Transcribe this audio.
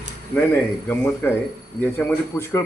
नाही नाही, गंमत काय आहे, याच्यामध्ये पुष्कळ.